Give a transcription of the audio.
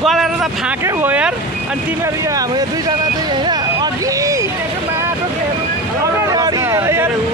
गलेर त फाँकै भयो यार। अनि तिमीहरू यो हाम्रो यो दुईजना चाहिँ होइन अघि हिँडेको माटो अगाडि अगाडि हिँडेर यार।